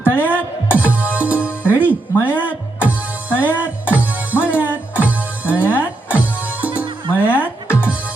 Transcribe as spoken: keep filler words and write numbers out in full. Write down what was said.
तळ्यात. रेडी? मळ्यात, तळ्यात, मळ्यात, तळ्यात, मळ्यात.